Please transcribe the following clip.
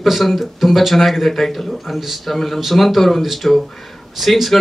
ಪಸಂದ್ ತುಂಬ ಚೆನ್ನಾಗಿದೆ ಟೈಟಲು. ಒಂದಿಷ್ಟು ಆಮೇಲೆ ನಮ್ಮ ಸುಮಂತ್ ಅವರು ಒಂದಿಷ್ಟು ಸೀನ್ಸ್ಗಳು.